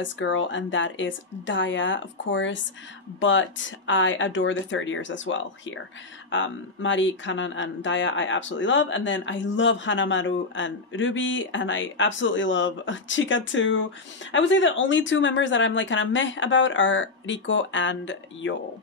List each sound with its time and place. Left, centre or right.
0.0 s speech: left